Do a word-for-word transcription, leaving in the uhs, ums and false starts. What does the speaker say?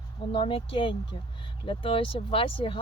Воно м'якеньке, для того, щоб ваші